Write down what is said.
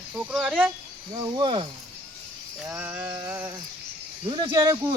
છોકરો અરે. ના ઉવ્વ. જોયું ને ત્યારે.